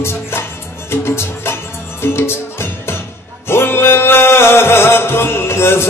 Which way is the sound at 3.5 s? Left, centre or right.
Left.